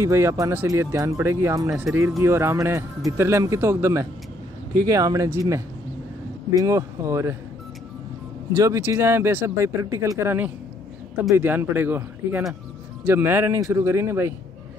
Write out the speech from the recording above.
भाई अपन असलियत ध्यान पड़ेगी आमने शरीर की और आमने भीतरले में कितो एकदम है, ठीक है, आमने जी में बिंगो और जो भी चीज़ें हैं बेसब भाई प्रैक्टिकल करानी तब भी ध्यान पड़ेगा, ठीक है ना। जब मैं रनिंग शुरू करी ना भाई।